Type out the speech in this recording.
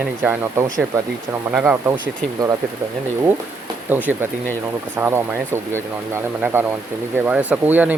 ညနေကျရင်တော့38ပတ်တီးကျွန်တော်မနက်က38ထိမတော့တာဖြစ်တဲ့အတွက်ညနေကို38ပတ်တီးနဲ့ကျွန်တော်တို့ကစားတော့မယ်ဆိုပြီးတော့ကျွန်တော်ဒီမှာလည်းမနက်ကတော့တင်ပေးခဲ့ပါတယ်19ရက်နေ့။